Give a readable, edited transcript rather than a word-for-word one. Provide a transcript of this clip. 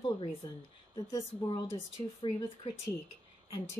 Reason that this world is too free with critique and too